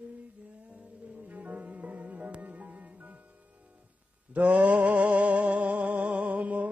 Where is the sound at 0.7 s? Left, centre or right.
Right.